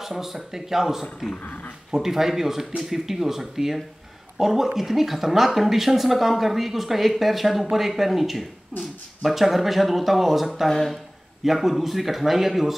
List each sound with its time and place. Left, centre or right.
0.0 s speech: centre
1.4 s speech: left
1.9 s speech: centre